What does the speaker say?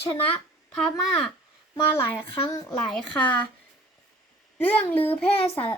ชนะพม่ามาหลายครั้งหลายครา เลื่องลือแพร่